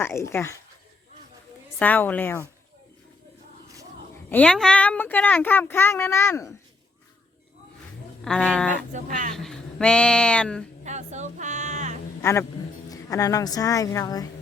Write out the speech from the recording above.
กะ เศร้าแล้ว อิหยังหามึงกระด้างข้ามข้างนั่น อะไร แมน เท้าโซฟา อันนั้นน้องชายพี่น้องเอ้ย